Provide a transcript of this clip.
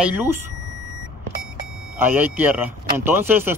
Hay luz, ahí hay tierra. Entonces,